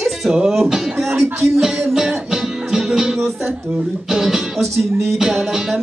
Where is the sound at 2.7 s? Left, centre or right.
Centre.